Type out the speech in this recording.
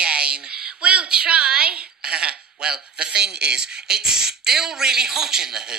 Again. We'll try. Well, the thing is, it's still really hot in the Who.